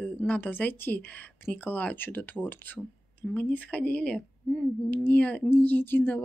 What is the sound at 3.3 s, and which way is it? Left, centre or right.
Speech, left.